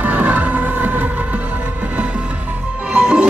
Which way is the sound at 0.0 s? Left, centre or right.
Right.